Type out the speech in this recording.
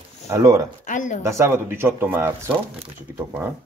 Allora, da sabato 18 marzo, ecco scritto qua.